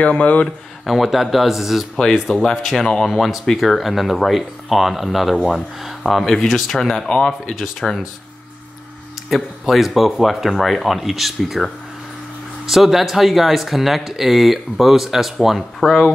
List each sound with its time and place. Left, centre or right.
0.0 s speech: left
0.8 s speech: centre
7.8 s speech: centre
9.3 s speech: centre
15.8 s speech: centre